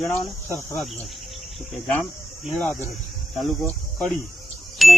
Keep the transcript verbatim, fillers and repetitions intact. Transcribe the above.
જણાવો ને. સરફરાજભાઈ. ઓકે, ગામ? મેળાદરજ. તાલુકો? કડી.